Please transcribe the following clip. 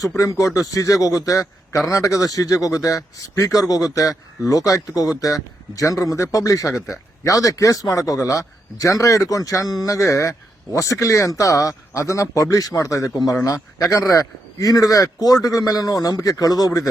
Supreme court ಸಿಜೆಗೆ ಹೋಗುತ್ತೆ, ಕರ್ನಾಟಕದ ಸಿಜೆಗೆ ಹೋಗುತ್ತೆ, ಸ್ಪೀಕರ್ಗೆ ಹೋಗುತ್ತೆ, ಲೋಕಾಯುಕ್ತಕ್ಕೆ ಹೋಗುತ್ತೆ, ಜನರ ಮುಂದೆ ಪಬ್ಲಿಷ್ ಆಗುತ್ತೆ. ಯಾವುದೇ ಕೇಸ್ ಮಾಡಕ್ ಹೋಗಲ್ಲ, ಜನರೇ ಹಿಡ್ಕೊಂಡು ಚೆನ್ನಾಗಿ ಹೊಸಕಲಿ ಅಂತ ಅದನ್ನ ಪಬ್ಲಿಷ್ ಮಾಡ್ತಾ ಇದೆ ಕುಮಾರಣ್ಣ. ಯಾಕಂದ್ರೆ ಈ ನಡುವೆ ಕೋರ್ಟ್ಗಳ ಮೇಲೂ ನಂಬಿಕೆ ಕಳೆದೋಗ್ಬಿಟ್ಟಿದೆ.